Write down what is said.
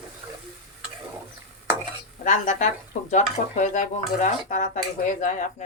রান্নাটা খুব ঝটপট হয়ে যায় বন্ধুরা, তাড়াতাড়ি হয়ে যায়। আপনি।